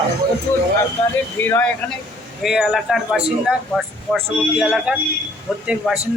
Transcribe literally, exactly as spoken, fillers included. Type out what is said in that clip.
প্রচুর আকারে ভিড় হয় এখানে। এই এলাকার বাসিন্দা, পার্শ্ববর্তী এলাকার প্রত্যেক বাসিন্দা।